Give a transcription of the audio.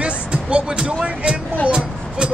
This, what we're doing and more for the